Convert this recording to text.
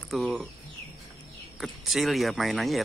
Waktu kecil ya mainannya ya.